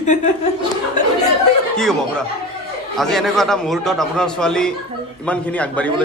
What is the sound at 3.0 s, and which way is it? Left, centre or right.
A man's voice, centre.